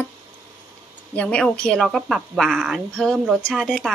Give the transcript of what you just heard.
ยังไม่โอเคเราก็ปรับหวานเพิ่มรสชาติได้ตาม